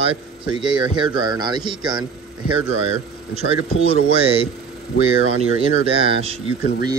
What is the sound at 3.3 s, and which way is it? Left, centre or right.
Speech, right.